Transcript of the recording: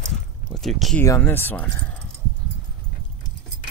With your key on this one.